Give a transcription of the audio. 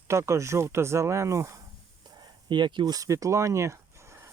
Також жовто-зелену, як і у Світлані.